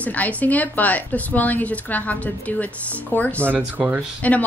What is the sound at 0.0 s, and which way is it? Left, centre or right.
A woman's voice, left.